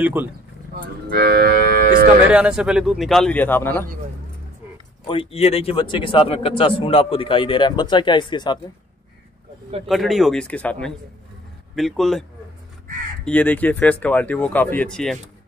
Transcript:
बिल्कुल। इसका मेरे आने से पहले दूध निकाल लिया था आपने ना। और ये देखिए बच्चे के साथ में कच्चा सूंड आपको दिखाई दे रहा है। बच्चा क्या इसके साथ में कटड़ी होगी इसके साथ में बिल्कुल। ये देखिए फेस क्वालिटी वो काफ़ी अच्छी है।